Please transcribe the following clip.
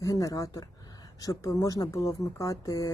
Генератор, щоб можна було вмикати.